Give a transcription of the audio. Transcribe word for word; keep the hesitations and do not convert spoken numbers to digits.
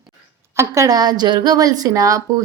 అక్కడ జరగవలసిన పూజ.